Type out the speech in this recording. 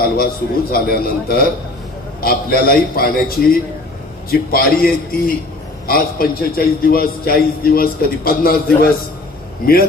कालवा सुरू झाल्यानंतर आपल्यालाही पाण्याची जी पाळी आहे ती आज 45 दिवस, 40 दिवस, कधी 50 दिवस मिळत.